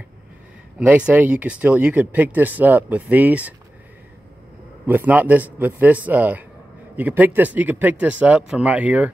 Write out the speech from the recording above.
And they say you could pick this up with these, with not this, with this, you could pick this up from right here.